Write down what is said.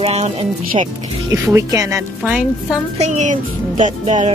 Around and check if we cannot find something, it's that better.